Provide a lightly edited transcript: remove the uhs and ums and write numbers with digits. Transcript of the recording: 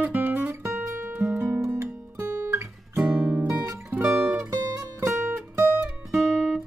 (no speech)